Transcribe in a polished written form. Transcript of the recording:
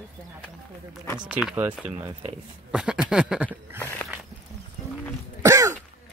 That's too close to my face.